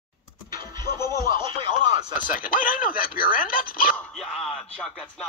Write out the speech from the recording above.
Whoa, whoa, whoa, whoa, wait, hold on a second. Wait, I know that beer end. That's... Yeah, Chuck, that's not.